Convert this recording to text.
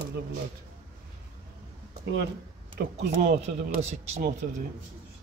Bu da bunlardır. Bunlar 9 manatadır, bunlar 8 manatadır.